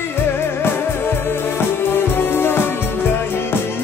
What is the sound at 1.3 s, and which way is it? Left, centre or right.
Music, left.